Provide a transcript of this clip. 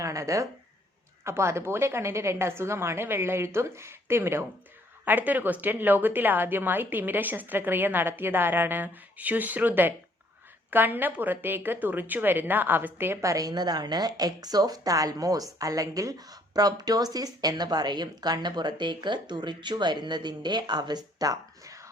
ആണത്. അപ്പോൾ അതുപോലെ കണ്ണിൻ്റെ രണ്ട് അസുഖമാണ് വെള്ളെഴുത്തും തിമിരവും. അടുത്തൊരു ക്വസ്റ്റ്യൻ, ലോകത്തിൽ ആദ്യമായി തിമിര ശസ്ത്രക്രിയ നടത്തിയതാരാണ്? സുശ്രുതൻ. കണ്ണ് പുറത്തേക്ക് തുറിച്ചു വരുന്ന അവസ്ഥയെ പറയുന്നതാണ് എക്സോഫ്താൽമോസ് അല്ലെങ്കിൽ പ്രൊപ്റ്റോസിസ് എന്ന് പറയും. കണ്ണ് പുറത്തേക്ക് തുറിച്ചു വരുന്നതിൻ്റെ അവസ്ഥ.